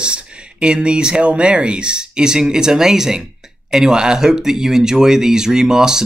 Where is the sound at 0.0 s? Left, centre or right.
Right.